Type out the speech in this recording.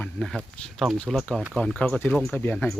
นะครับช่องศุลกากรเขาก็ที่ลงทะเบียนให้